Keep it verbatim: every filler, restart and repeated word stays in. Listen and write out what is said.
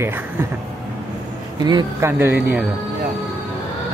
Ini kandel ini ya. Ya.